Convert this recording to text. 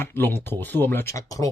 ลงโถส้วมแล้วชักโครก